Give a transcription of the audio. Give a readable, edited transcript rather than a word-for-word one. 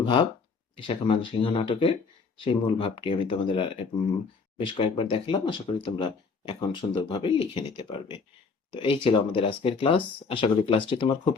ভাব বিশাখা মানসিংহ নাটকের সেই মূল ভাবটি আমি তোমাদের বেশ কয়েকবার দেখালাম। আশা করি তোমরা এখন সুন্দরভাবে লিখে নিতে পারবে। তো এই ছিল আমাদের আজকের ক্লাস। আশা করি ক্লাসটি তোমার খুব